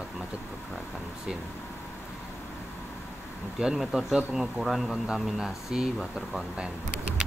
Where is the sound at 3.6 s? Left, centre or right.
Centre.